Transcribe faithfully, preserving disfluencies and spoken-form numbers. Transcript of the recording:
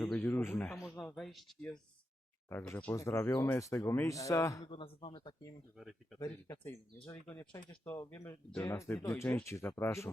Być różne. Tam można wejść, jest Także pozdrawiamy z tego miejsca. My go nazywamy takim weryfikacyjnym. Jeżeli go nie przejdziesz, to wiemy, Do gdzie nie dojdziesz. następnej części zapraszam.